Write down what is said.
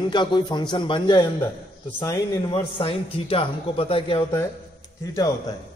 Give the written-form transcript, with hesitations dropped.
का कोई फंक्शन बन जाए अंदर तो sine inverse sine theta हमको पता है क्या होता है, थीटा होता है।